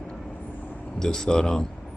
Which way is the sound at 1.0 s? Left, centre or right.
Centre.